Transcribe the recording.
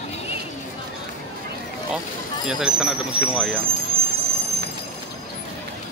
Oh, ternyata di sana ada museum wayang.